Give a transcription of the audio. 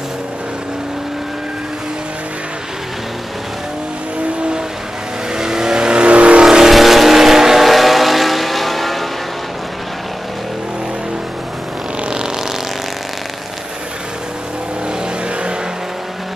(no speech)